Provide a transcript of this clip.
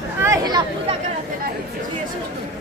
Ay, la puta cara te la he hecho. Sí, eso.